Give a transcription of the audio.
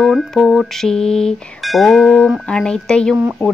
போற்றி. ஓம் அனைத்தையும்.